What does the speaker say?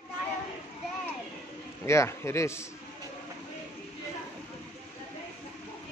Dead. Yeah, it is.